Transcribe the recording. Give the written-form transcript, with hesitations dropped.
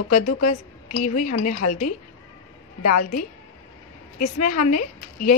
कद्दूकस की हुई हमने हल्दी डाल दी। इसमें हमने यही।